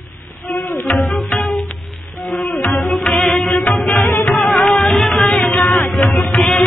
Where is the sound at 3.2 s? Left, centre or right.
Centre.